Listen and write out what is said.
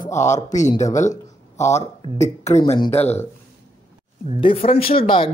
RP interval are decremental. Differential